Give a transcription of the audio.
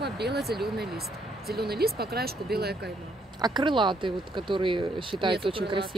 Бело-зеленый лист. Зеленый лист, по краешку белая кайма. А крылатые, вот, которые считаются очень красивыми.